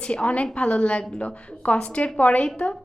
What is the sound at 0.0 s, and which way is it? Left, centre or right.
A woman's voice, left.